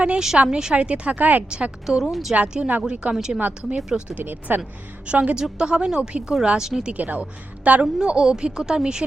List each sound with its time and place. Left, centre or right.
0.4 s a woman's voice: centre; by 1.5 s right
1.5 s a woman's voice: centre
4.2 s speech: right
5.0 s a woman's voice: right
6.9 s a woman's voice: right
7.9 s speech: centre